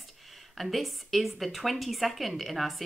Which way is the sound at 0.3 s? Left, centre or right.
Centre.